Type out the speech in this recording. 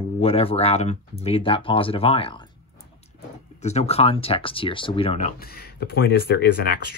Whatever atom made that positive ion. There's no context here, so we don't know. The point is there is an extra.